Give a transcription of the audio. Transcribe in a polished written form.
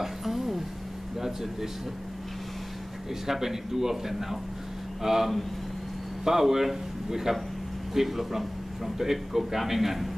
Oh. That's it. It's happening too often now. Power, we have people from Pepco coming and